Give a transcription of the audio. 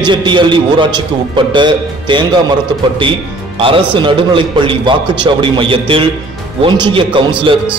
செட்டியள்ளி ஊராட்சிக்கு உட்பட்ட தேங்காய் மரத்துப்பட்டி அரசு நடுநிலைப்பள்ளி வாக்குச்சாவடி மையத்தில் ஒன்றிய கவுன்சிலர்.